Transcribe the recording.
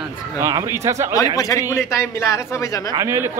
हाम्रो इच्छा छ। अलि पछाडि कुनै टाइम मिलाएर सबैजना हामी अहिले।